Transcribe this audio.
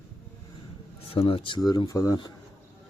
Sanatçıların falan.